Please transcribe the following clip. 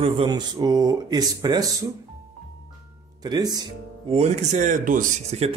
Provamos o Expresso 13, o Onyx é 12, esse aqui é